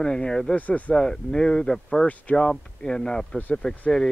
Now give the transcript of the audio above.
In here. This is the first jump in Pacific City.